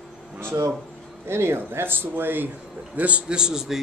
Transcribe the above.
Wow. So, anyhow, that's the way, this is the